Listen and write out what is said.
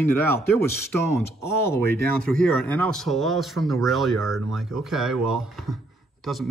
It out. There was stones all the way down through here, and I was told, oh, it's from the rail yard. I'm like, okay, well, it doesn't